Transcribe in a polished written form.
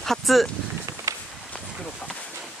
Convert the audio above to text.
初。黒か。